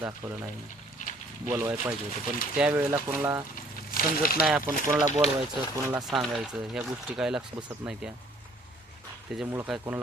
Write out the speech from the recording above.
दाखवलं नाही, बोलवायला पाहिजे होतं. पण त्यावेळेला कोणाला समजत नाही आपण कोणाला बोलवायचं, कोणाला सांगायचं, ह्या गोष्टी काय लक्ष बसत नाही त्या. त्याच्यामुळं काय कोणाला.